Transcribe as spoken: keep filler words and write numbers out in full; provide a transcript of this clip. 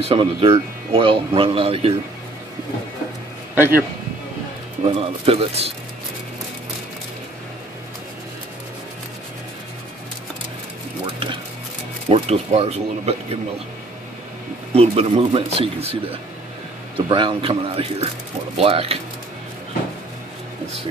Some of the dirt, oil running out of here. Thank you. Running out of pivots. Work the, work those bars a little bit, give them a little bit of movement so you can see the, the brown coming out of here, or the black. Let's see.